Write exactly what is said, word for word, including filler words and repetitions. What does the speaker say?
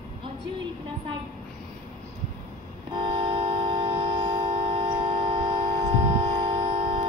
ご注意ください。